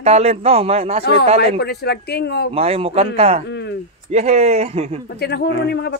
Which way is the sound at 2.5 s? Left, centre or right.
Right.